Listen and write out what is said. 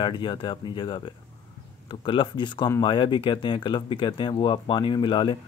बैठ जाता है अपनी जगह पे। तो कलफ, जिसको हम माया भी कहते हैं, कलफ भी कहते हैं, वो आप पानी में मिला लें।